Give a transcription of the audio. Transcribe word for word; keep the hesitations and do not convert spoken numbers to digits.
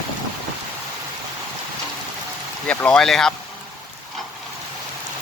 เรียบร้อยเลยครับ